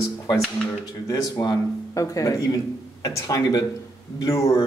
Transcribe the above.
Quite similar to this one, okay, but even a tiny bit bluer.